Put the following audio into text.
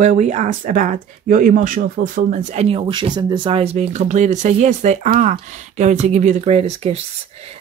Where we asked about your emotional fulfillments and your wishes and desires being completed. So yes, they are going to give you the greatest gifts.